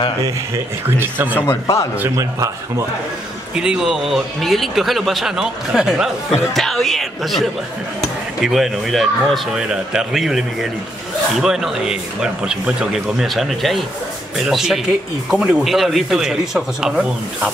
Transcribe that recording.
Escúchame. Somos el palo. Somos el palo. Y le digo, Miguelito, déjalo pasar, ¿no? Está cerrado, pero está abierto. Y bueno, mira, hermoso era, terrible Miguelito. Y bueno, por supuesto que comió esa noche ahí. Pero sí, o sea que, ¿y cómo le gustaba el bife de chorizo a José Manuel? A punto.